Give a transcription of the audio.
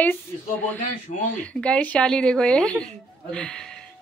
इसको बोलते हैं शोली। गाइस शाली देखो ये।